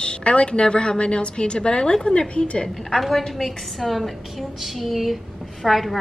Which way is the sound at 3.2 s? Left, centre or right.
Centre.